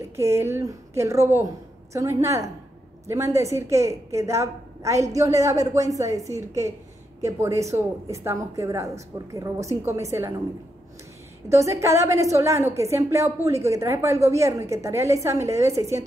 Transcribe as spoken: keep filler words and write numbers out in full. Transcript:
Que él, que él robó. Eso no es nada. Le manda decir que, que da, a él Dios le da vergüenza decir que, que por eso estamos quebrados, porque robó cinco meses la nómina. Entonces, cada venezolano que sea empleado público y que trabaje para el gobierno y que tarea el examen le debe seiscientos.